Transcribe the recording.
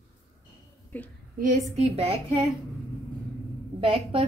ये इसकी बैक है, बैक पर।